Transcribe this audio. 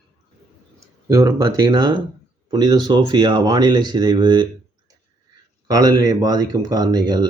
இவரை பார்த்தீங்கன்னா புனித சோஃபியா, வானிலை சிதைவு, காலநிலையை பாதிக்கும் காரணிகள்.